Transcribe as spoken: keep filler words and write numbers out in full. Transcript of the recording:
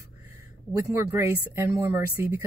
with more grace and more mercy, because